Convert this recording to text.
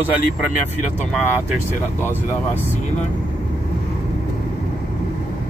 Ali para minha filha tomar a terceira dose da vacina.